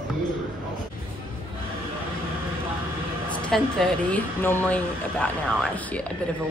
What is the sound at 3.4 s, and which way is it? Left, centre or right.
Speech, centre.